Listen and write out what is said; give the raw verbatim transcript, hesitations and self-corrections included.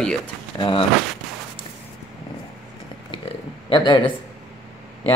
It. Um, yep, there it is. Yeah.